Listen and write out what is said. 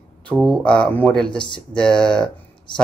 To model the.